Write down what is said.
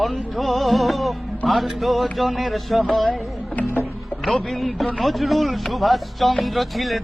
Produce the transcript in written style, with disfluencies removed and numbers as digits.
কণ্ঠ আর্তজনের সহায়, রবীন্দ্র নজরুল সুভাষচন্দ্র ছিলেন।